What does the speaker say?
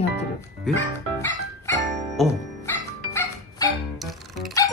なってる。え？あ。